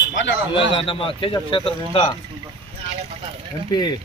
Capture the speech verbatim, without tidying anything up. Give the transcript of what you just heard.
ಇವಾಗ ನಮ್ಮ K G F ಕ್ಷೇತ್ರದಿಂದ ಎಂ ಪಿ.